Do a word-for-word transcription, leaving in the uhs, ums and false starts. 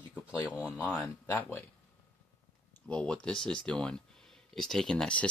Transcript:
You could play online that way. Well, what this is doing is taking that system.